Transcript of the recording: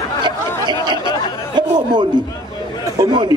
Hebu Omondi. Omondi.